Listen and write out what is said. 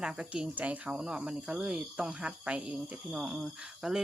ดามก็เกรงใจเขาเนาะมันก็เลยต้องหัดไปเองจ้ะพี่น้องก็เลย